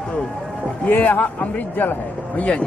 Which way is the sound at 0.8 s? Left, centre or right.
Left.